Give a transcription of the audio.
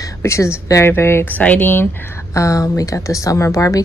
which is very, very exciting. We got the summer barbecue.